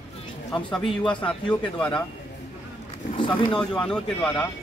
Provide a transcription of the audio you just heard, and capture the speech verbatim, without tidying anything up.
हम सभी युवा साथियों के द्वारा, सभी नौजवानों के द्वारा।